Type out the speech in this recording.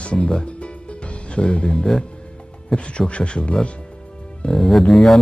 Aslında söylediğinde hepsi çok şaşırdılar. Ve dünyanın